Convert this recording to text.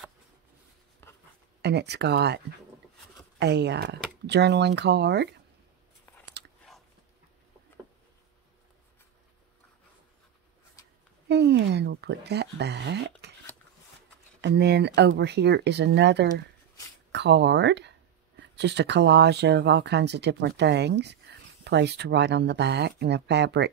And it's got a journaling card. And we'll put that back. And then over here is another card. Just a collage of all kinds of different things. Place to write on the back and a fabric.